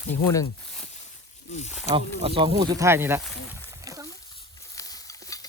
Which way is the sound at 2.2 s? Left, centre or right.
Right.